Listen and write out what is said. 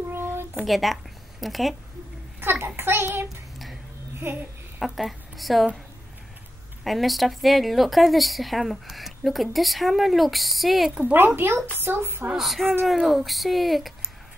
Don't get that. Okay. Cut the clip. Okay, so I messed up there. Look at this hammer. Look at this hammer, looks sick, bro. I built so fast. This hammer looks sick.